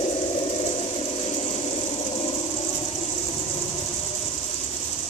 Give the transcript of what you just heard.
(no speech)